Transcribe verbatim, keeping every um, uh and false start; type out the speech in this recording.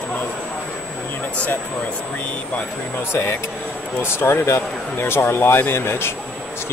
The unit set for a three by three mosaic. We'll start it up, and there's our live image.